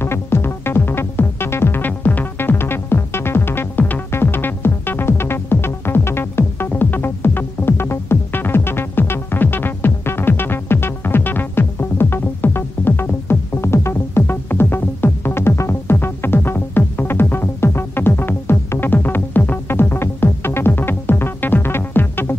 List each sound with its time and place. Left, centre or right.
0.0 s music: left